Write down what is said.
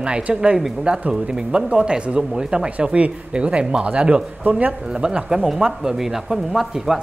Này trước đây mình cũng đã thử thì mình vẫn có thể sử dụng một cái tấm ảnh selfie để có thể mở ra được. Tốt nhất là vẫn là quét mống mắt, bởi vì là quét mống mắt thì các bạn.